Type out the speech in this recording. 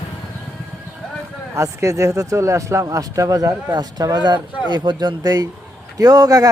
আজকে যেহেতু চলে আসলাম আষ্টা বাজার, তো আষ্টা বাজার এই পর্যন্তই। কেউ কাকা।